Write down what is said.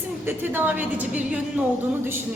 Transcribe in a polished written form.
Kesinlikle tedavi edici bir yönün olduğunu düşünüyorum.